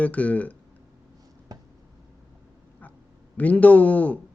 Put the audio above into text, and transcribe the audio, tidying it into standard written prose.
그 윈도우.